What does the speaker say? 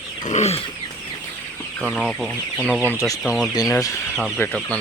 তো 49তম দিনের আপডেট আপনাদের।